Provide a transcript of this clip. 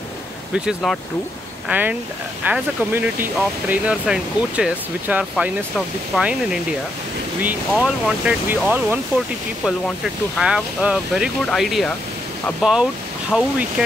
Which is not true. And as a community of trainers and coaches, which are finest of the fine in India, we all 140 people wanted to have a very good idea about how we can